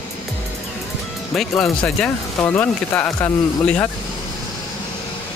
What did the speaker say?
Baik, langsung saja teman-teman, kita akan melihat.